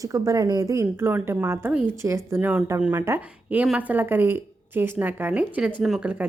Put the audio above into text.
కొబ్బరి అనేది ఇంట్లో ఉంటే మాత్రం ఇది చేస్తూనే ఉంటాం అనమాట. ఏ మసాలా కర్రీ చేసినా కానీ చిన్న చిన్న ముక్కలు కట్.